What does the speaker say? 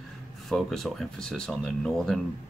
Focus or emphasis on the northern